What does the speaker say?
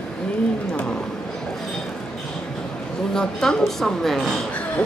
いいな。どうなったのさめ。